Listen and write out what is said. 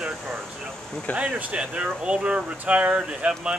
Their cars, you know. Okay. I understand. They're older, retired, they have money.